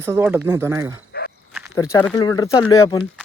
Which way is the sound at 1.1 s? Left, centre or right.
Left.